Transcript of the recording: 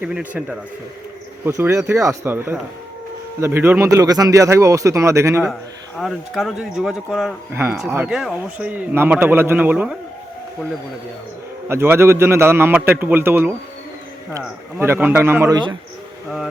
Cabinet centre আছে। কচুবেড়িয়া থেকে আসতে হবে, তাই তো? আচ্ছা, ভিডিওর মধ্যে লোকেশান দেওয়া থাকবে, অবশ্যই তোমরা দেখে নেবে। হ্যাঁ, আর কারো যদি যোগাযোগ করার ইচ্ছে থাকে অবশ্যই নাম্বারটা বলার জন্য বলবো। করলে বলে দেওয়া হবে। আর যোগাযোগের জন্য দাদার নাম্বারটা একটু বলতে বলবো। হ্যাঁ, আমার যেটা কন্ট্যাক্ট নাম্বার রয়েছে।